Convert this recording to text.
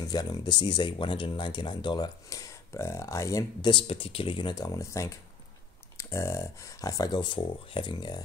Volume. This is a $199 IEM. This particular unit, I want to thank HiFiGo for having